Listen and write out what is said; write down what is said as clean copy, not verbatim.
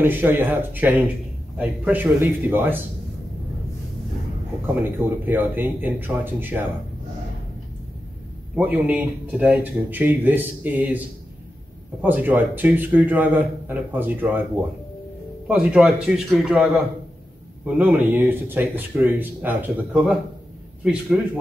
Going to show you how to change a pressure relief device, or commonly called a PRD, in Triton shower. What you'll need today to achieve this is a Pozidriv 2 screwdriver and a Pozidriv 1. Pozidriv 2 screwdriver we'll normally use to take the screws out of the cover. Three screws,